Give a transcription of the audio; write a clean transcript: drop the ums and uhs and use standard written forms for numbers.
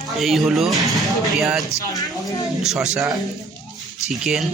এই হলো পেঁয়াজ, শসা, চিকেন।